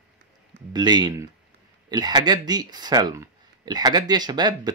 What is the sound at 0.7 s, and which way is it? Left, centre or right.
Speech, centre.